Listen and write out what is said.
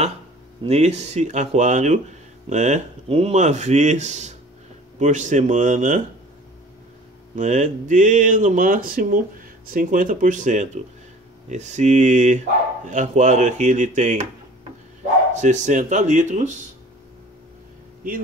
Nesse aquário, né, uma vez por semana, né, de no máximo 50%. Esse aquário aqui ele tem 60 litros e